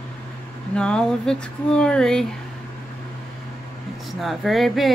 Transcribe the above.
In all of its glory. It's not very big.